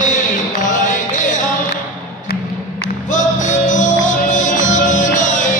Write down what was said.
पाएंगे हम, वक्त को अपना।